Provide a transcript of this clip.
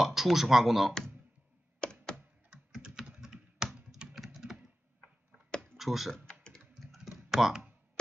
初始化功能。初始化。